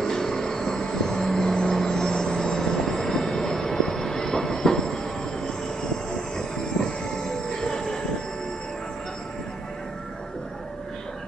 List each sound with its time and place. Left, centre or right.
0.0 s vehicle: centre
6.3 s train: centre